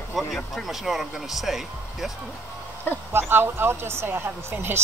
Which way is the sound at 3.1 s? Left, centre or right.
Right.